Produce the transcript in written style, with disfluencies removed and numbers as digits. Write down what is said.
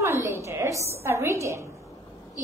Letters are written.